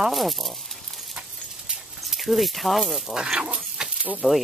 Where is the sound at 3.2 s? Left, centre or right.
Centre.